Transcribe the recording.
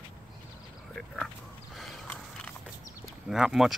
There. Not much